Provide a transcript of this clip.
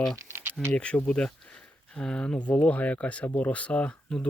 Якщо буде ну, волога якась або роса, ну,